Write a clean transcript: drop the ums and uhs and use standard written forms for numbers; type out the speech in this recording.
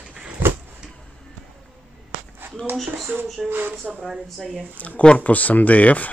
Ну, уже все, уже его разобрали в заявке. Корпус МДФ.